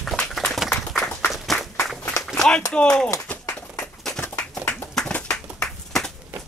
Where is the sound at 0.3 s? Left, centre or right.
Centre.